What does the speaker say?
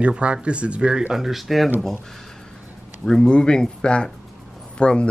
Your practice, it's very understandable. Removing fat from